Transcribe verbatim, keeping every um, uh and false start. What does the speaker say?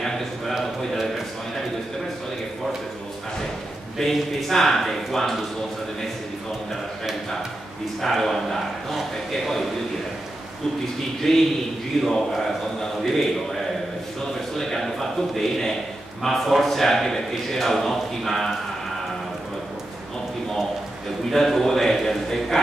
Anche superato poi dalle personalità di queste persone che forse sono state ben pesate quando sono state messe di fronte alla scelta di stare o andare, no? Perché poi, voglio dire, tutti questi geni in giro eh, non li vedo, eh, ci sono persone che hanno fatto bene, ma forse anche perché c'era un'ottima, uh, un ottimo guidatore del, del